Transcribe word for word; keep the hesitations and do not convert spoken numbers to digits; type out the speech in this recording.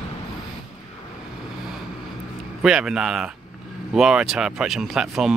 We have another Waratah approaching platform.